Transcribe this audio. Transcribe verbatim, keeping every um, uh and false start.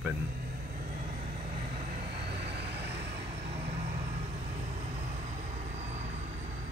Open.